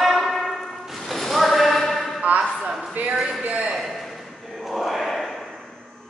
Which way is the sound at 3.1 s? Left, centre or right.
Centre.